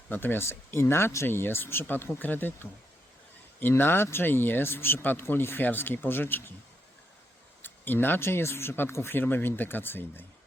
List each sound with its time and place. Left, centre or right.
0.1 s speech: left
7.6 s speech: left